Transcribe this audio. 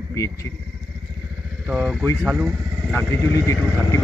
PHCত। তো গৈ চালোঁ, নাগ্ৰীজুলি যিটো 30।